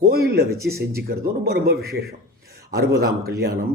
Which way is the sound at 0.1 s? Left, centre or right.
Right.